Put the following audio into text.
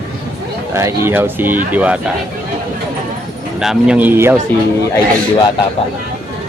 Ay, ihaw si Diwata. Ang dami niyang iihaw si Idol Diwata pa.